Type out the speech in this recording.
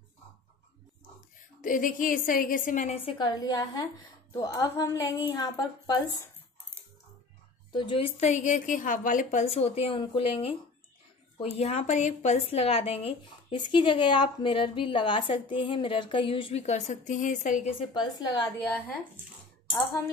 तो ये देखिए इस तरीके से मैंने इसे कर लिया है। तो अब हम लेंगे यहाँ पर पल्स। तो जो इस तरीके के हाफ वाले पल्स होते हैं उनको लेंगे और यहाँ पर एक पल्स लगा देंगे। इसकी जगह आप मिरर भी लगा सकते हैं, मिरर का यूज भी कर सकते हैं। इस तरीके से पल्स लगा दिया है। अब हम